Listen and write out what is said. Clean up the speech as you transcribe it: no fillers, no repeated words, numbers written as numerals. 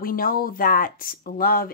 We know that love